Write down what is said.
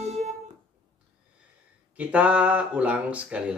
Kita ulang sekali.